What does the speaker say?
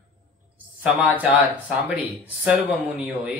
સમાચાર સાંભળી સર્વ મુનિઓએ.